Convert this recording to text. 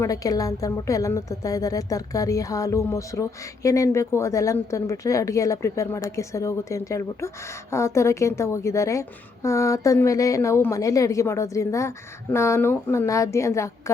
ಮಾಡೋಕ್ಕೆಲ್ಲ ಅಂತ ಅಂದ್ಬಿಟ್ಟು ಎಲ್ಲನೂ ತರ್ತಾ ಇದ್ದಾರೆ. ತರಕಾರಿ, ಹಾಲು, ಮೊಸರು ಏನೇನು ಬೇಕು ಅದೆಲ್ಲನೂ ತಂದುಬಿಟ್ರೆ ಅಡುಗೆ ಎಲ್ಲ ಪ್ರಿಪೇರ್ ಮಾಡೋಕ್ಕೆ ಸರಿ ಹೋಗುತ್ತೆ ಅಂತ ಹೇಳ್ಬಿಟ್ಟು ತರೋಕ್ಕೆ ಅಂತ ಹೋಗಿದ್ದಾರೆ. ತಂದಮೇಲೆ ನಾವು ಮನೇಲೇ ಅಡುಗೆ ಮಾಡೋದ್ರಿಂದ ನಾನು, ನನ್ನ ನಾದಿನಿ ಅಂದರೆ ಅಕ್ಕ.